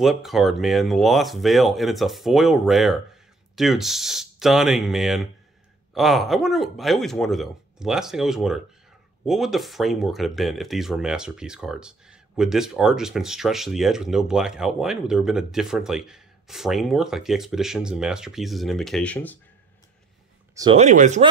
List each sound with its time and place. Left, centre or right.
0.0 s speech: centre
20.5 s speech: centre